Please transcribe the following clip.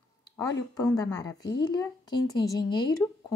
Olha o pão da maravilha, quem tem dinheiro,